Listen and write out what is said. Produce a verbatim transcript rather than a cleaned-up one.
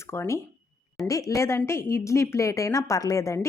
కొని అండి, లేదంటే ఇడ్లీ ప్లేట్ అయినా పర్లేదండి.